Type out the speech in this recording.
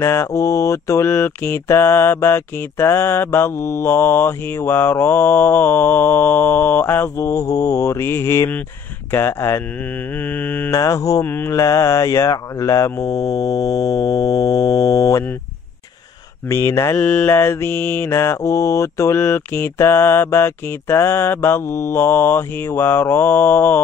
أوتوا الكتاب كتاب الله وراء ظهورهم كأنهم لا يعلمون. من الذين أوتوا الكتاب كتاب الله وراء.